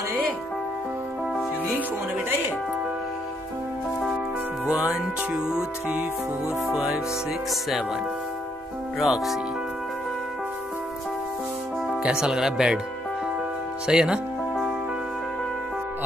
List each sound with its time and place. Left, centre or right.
4.6 s speech: centre
6.7 s speech: centre
9.0 s speech: centre
12.0 s speech: centre
13.8 s speech: centre